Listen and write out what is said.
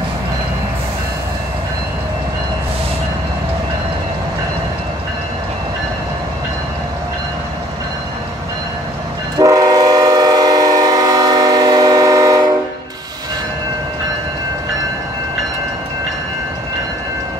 (no speech)